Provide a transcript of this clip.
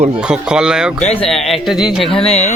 খলনায়ক। গাইস, একটা জিনিস এখানে।